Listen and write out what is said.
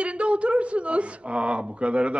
Yerinde oturursunuz. Aa, bu kadarı da.